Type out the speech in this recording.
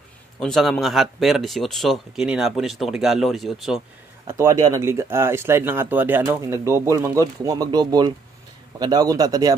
Unsa nga mga hot pair 18. Kini na po ni sa tong regalo 18. Ato diha nag slide lang ato diha, no, nagdouble man god. Kung wa magdouble, makadaog unta ta diha.